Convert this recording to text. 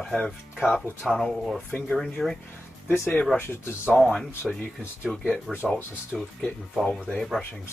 Have carpal tunnel or a finger injury. This airbrush is designed so you can still get results and still get involved with airbrushing.